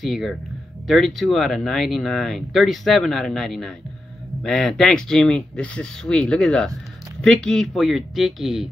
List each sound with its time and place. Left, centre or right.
0.0 s speech: centre